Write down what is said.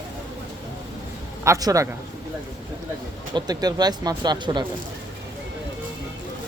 800 টাকা। প্রত্যেকটার প্রাইস মাত্র 800 টাকা।